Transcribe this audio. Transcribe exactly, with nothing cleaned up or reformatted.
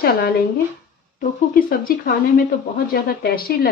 चला लेंगे। टोफू की सब्जी खाने में तो बहुत ज़्यादा टेस्टी।